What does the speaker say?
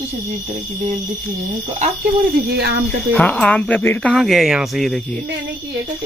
कुछ अजीब तरह की बेल दिख रही है मेरे को। आपके बोले थे कि आम का पेड़। हाँ, आम का पेड़ कहाँ गया यहाँ से? ये देखिए। मैंने की है।